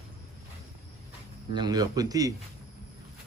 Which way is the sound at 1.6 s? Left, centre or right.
Centre.